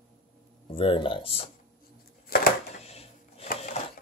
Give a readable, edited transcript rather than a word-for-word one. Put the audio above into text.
Very nice.